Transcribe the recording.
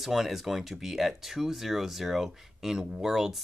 This one is going to be at 200 in World.